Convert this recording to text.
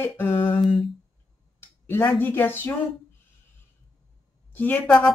L'indication qui est par